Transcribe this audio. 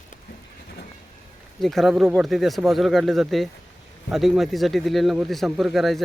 जे खराब रोप वाटते ते असं बाजूला काढले जाते. अधिक माहितीसाठी दिलेल्या नंबरवरती संपर्क करायचा.